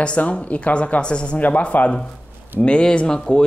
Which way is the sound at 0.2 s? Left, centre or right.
Left.